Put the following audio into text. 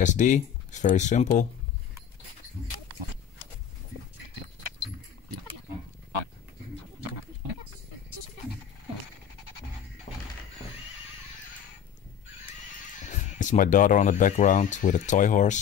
SD. It's very simple. It's my daughter on the background with a toy horse.